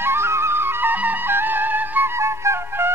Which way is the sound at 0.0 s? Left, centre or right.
Right.